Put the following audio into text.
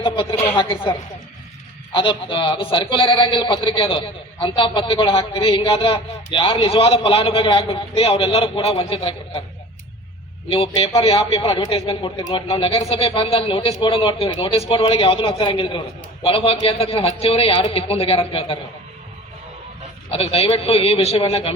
ಪತ್ರಿಕೆಗಳು ಹಾಕಿರಿ ಸರ್. ಅದು ಸರ್ಕ್ಯುಲರ್ ಇರಂಗಿಲ್ಲ ಪತ್ರಿಕೆ ಅದು. ಅಂತ ಪತ್ರಿಕೆಗಳು ಹಾಕ್ತೀರಿ. ಹಿಂಗಾದ್ರ ಯಾರು ನಿಜವಾದ ಫಲಾನುಭವಿಗಳಾಗ್ಬಿಡ್ತೀರಿ, ಅವರೆಲ್ಲರೂ ಕೂಡ ವಂಚಿತರಾಗ್ಬಿಡ್ತಾರೆ. ನೀವು ಪೇಪರ್, ಯಾವ ಪೇಪರ್ ಅಡ್ವರ್ಟೈಸ್ಮೆಂಟ್ ಕೊಡ್ತೀರಿ ನೋಡಿ. ನಾವು ನಗರಸಭೆ ಬಂದ ಅಲ್ಲಿ ನೋಟಿಸ್ ಬೋರ್ಡ್ ನೋಡ್ತೀವಿ. ನೋಟಿಸ್ ಬೋರ್ಡ್ ಒಳಗೆ ಯಾವ್ದು ಹಚ್ಚರಂಗಿಲ್ಲ ಅವ್ರು. ಒಳಗೆ ಹೋಗಿ ಅಂದ ತಕ್ಷಣ ಹಚ್ಚಿವ್ರೆ ಯಾರು ಕಿತ್ಕೊಂಡ್ ಹೋಗ್ಯಾರ ಅಂತ ಹೇಳ್ತಾರೆ. ಅದಕ್ಕೆ ದಯವಿಟ್ಟು ಈ ವಿಷಯವನ್ನ.